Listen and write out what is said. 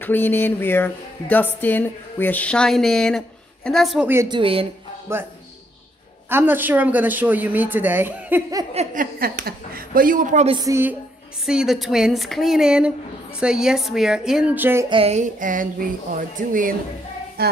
Cleaning, we are dusting, we are shining, and that's what we are doing. But I'm not sure I'm going to show you me today. But you will probably see the twins cleaning. So yes, we are in JA and we are doing.